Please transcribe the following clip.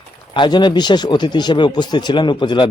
আয়োজনে বিশেষ অতিথি হিসেবে উপস্থিত ছিলেন উপজেলা।